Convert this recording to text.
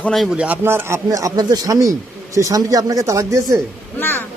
এখন আমি বলি, আপনার যে স্বামী, সেই স্বামী কি আপনাকে তালাক দিয়েছে? না।